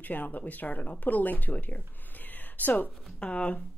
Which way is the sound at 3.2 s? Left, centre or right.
Left.